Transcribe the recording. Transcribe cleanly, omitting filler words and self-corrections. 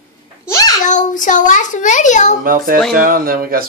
Yeah. So watch the video. We'll melt that down, then we got